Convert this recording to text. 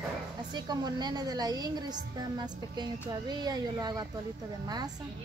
Así como el nene de la Ingrid está más pequeño todavía, yo lo hago atolito de masa.